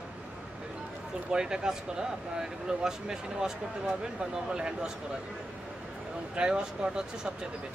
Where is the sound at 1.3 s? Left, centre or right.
Centre.